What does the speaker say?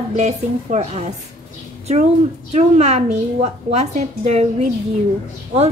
Blessing for us. True, mommy wasn't there with you all.